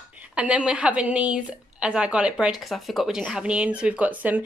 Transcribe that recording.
And then we're having these as our garlic bread because I forgot we didn't have any in. So we've got some